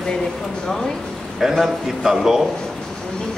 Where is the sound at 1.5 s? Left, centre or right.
Centre.